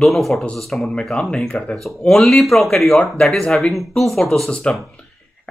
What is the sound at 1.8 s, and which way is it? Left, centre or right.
Speech, centre.